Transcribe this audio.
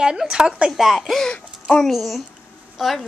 I don't talk like that. Or me. Or